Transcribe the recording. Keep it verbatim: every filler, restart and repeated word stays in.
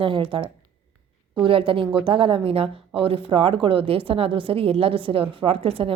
ಹೇಳ್ತಾಳೆ. ಸೂರ್ಯ ಹೇಳ್ತಾನೆ, ನಿಂಗೆ ಗೊತ್ತಾಗಲ್ಲ ಮೀನಾ, ಅವರು ಫ್ರಾಡ್ಗಳು, ದೇವಸ್ಥಾನ ಆದರೂ ಸರಿ ಎಲ್ಲಾದರೂ ಸರಿ ಅವ್ರು ಫ್ರಾಡ್ ಕೆಲಸನೇ.